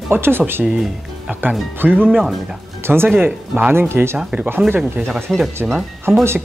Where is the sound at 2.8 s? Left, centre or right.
Right.